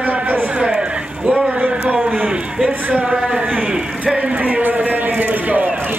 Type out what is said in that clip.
Up the stretch. What a good pony. It's Serenity. 10 with Debbie Hitchcock.